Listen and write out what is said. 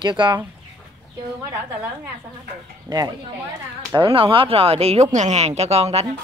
Chưa con? Chưa, mới đỡ tờ lớn ra sao hết được. Dạ. Tưởng đâu hết rồi, đi rút ngân hàng cho con đánh.